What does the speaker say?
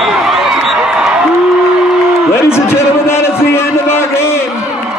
Ladies and gentlemen, that is the end of our game.